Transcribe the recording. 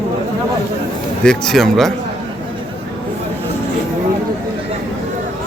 দেখছি আমরা।